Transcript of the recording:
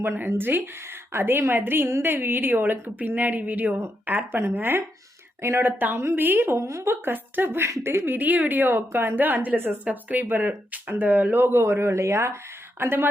நன்றி. அதே மாதிரி இந்த வீடியோவுக்கு பின்னாடி வீடியோ ஆட் பண்ணுவேன். என்னோட தம்பி ரொம்ப கஷ்டப்பட்டு விடிய விடிய உட்காந்து 5 லட்சம் சப்ஸ்கிரைபர் அந்த லோகோ வரும் இல்லையா, அந்த மாதிரி.